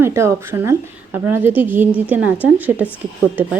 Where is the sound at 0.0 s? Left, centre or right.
Centre.